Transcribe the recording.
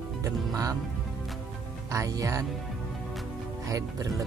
Demam, ayan, haid berlebih.